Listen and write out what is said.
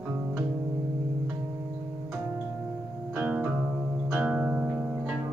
(no speech)